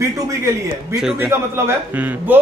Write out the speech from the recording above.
B2B के लिए। B2B का मतलब है वो।